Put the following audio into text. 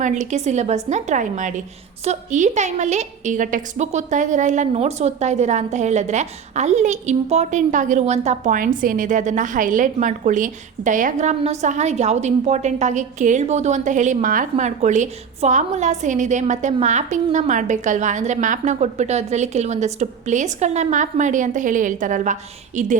ಮಾಡಲಿಕ್ಕೆ ಸಿಲೆಬಸ್ನ ಟ್ರೈ ಮಾಡಿ. ಸೊ ಈ ಟೈಮಲ್ಲಿ ಈಗ ಟೆಕ್ಸ್ಟ್ ಬುಕ್ ಓದ್ತಾ ಇದ್ದೀರಾ ಇಲ್ಲ ನೋಟ್ಸ್ ಓದ್ತಾ ಇದ್ದೀರಾ ಅಂತ ಹೇಳಿದ್ರೆ, ಅಲ್ಲಿ ಇಂಪಾರ್ಟೆಂಟ್ ಆಗಿರುವಂಥ ಪಾಯಿಂಟ್ಸ್ ಏನಿದೆ ಅದನ್ನು ಹೈಲೈಟ್ ಮಾಡ್ಕೊಳ್ಳಿ. ಡಯಾಗ್ರಾಮ್ನೂ ಸಹ ಯಾವ್ದು ಇಂಪಾರ್ಟೆಂಟ್ ಆಗಿ ಕೇಳ್ಬೋದು ಅಂತ ಹೇಳಿ ಮಾರ್ಕ್ ಮಾಡ್ಕೊಳ್ಳಿ. ಫಾರ್ಮುಲಾಸ್ ಏನಿದೆ ಮತ್ತು ಮ್ಯಾಪಿಂಗ್ನ ಮಾಡಬೇಕಲ್ವ, ಅಂದರೆ ಮ್ಯಾಪ್ನ ಕೊಟ್ಬಿಟ್ಟು ಅದರಲ್ಲಿ ಕೆಲವೊಂದಷ್ಟು ಪ್ಲೇಸ್ಗಳನ್ನ ಮ್ಯಾಪ್ ಮಾಡಿ ಅಂತ ಹೇಳಿ ಹೇಳ್ತಾರಲ್ವ, ಇದೆ.